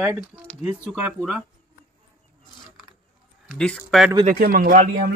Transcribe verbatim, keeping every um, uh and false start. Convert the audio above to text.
Pad घिस चुका है पूरा। डिस्क पैड भी देखिए मंगवा लिए हम।